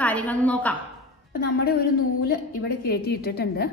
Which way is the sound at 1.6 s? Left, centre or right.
Left.